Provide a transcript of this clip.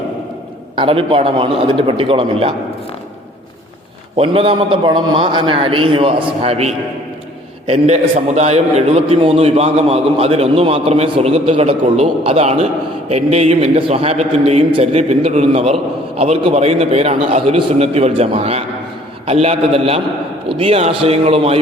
അറബി പാഠമാണ്, അതിന്റെ പെട്ടിക്കോളമില്ല. ഒൻപതാമത്തെ പാഠം മാ അന അലൈഹി വ അസ്ഹാബി. എന്റെ സമുദായം 73 വിഭാഗമാകും, അതിലൊന്നു മാത്രമേ സ്വർഗത്ത് കടക്കുള്ളൂ. അതാണ് എന്റെയും എന്റെ സ്വഹാബത്തിന്റെയും ചര്യ പിന്തുടരുന്നവർ. അവർക്ക് പറയുന്ന പേരാണ് അഹ്ലു സുന്നത്തി വൽ ജമാഅ. അല്ലാത്തതെല്ലാം പുതിയ ആശയങ്ങളുമായി.